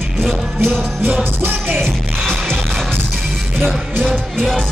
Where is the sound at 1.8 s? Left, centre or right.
Centre.